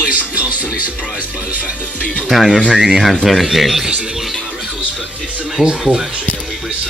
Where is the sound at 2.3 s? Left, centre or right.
Centre.